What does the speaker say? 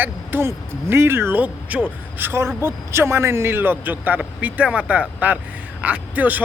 একদম নির্লজ্জ, সর্বোচ্চ মানের নির্লজ্জ। তার পিতামাতা, তার আত্মীয়।